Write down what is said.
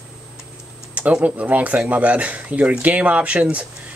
Oh, no, the wrong thing, my bad. You go to game options.